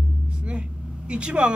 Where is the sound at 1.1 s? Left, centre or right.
Right.